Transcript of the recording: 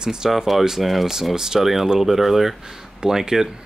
And stuff. Obviously, I was studying a little bit earlier. Blanket.